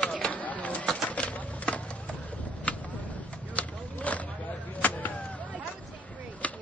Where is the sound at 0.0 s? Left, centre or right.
Left.